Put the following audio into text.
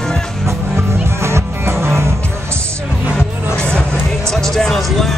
8 touchdowns last.